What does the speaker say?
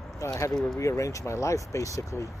I had to rearrange my life, basically.